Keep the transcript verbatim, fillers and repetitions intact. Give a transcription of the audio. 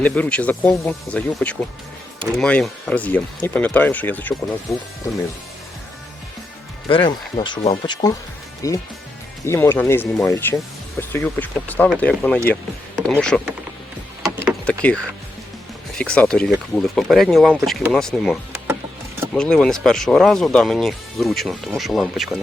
Не беручи за колбу, за юпочку, виймаємо роз'єм. І пам'ятаємо, що язичок у нас був донизу. Беремо нашу лампочку і її можна, не знімаючи ось цю юпочку, ставити, як вона є. Тому що таких фіксаторів, як були в попередній лампочці, у нас нема. Можливо, не з першого разу, да, мені зручно, тому що лампочка не